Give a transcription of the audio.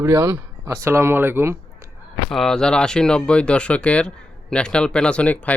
Everyone, আসসালামু আলাইকুম। যারা 80-90 দশকের ন্যাশনাল প্যানাসনিক।